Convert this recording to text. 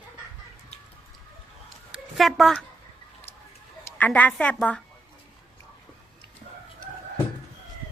แซ่บบ่ อันดาแซ่บบ่